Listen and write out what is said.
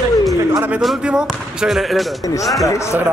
Perfecto, ahora meto el último y soy el héroe.